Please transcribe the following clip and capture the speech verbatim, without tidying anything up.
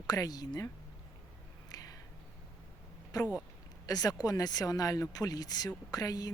України, про закон Національну поліцію України.